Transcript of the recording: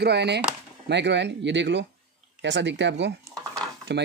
Micro ion है, micro ion ये देख लो, ऐसा दिखता है आपको। तो।